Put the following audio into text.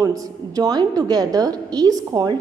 Joined together is called.